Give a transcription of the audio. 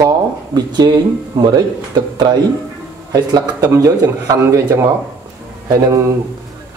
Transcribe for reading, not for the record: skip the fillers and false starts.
ប៊ីចេងម្រេចទឹកត្រីហើយស្លឹកខ្ទឹមយើងហាន់វាអញ្ចឹងមកហើយនឹង។